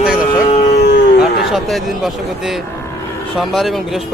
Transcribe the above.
থাকে দর্শক। হাটটি সপ্তাহে দিন বসে প্রতি সোমবার এবং বৃহস্পতি।